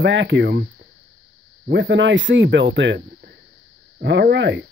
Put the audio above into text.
Vacuum with an IC built in. All right.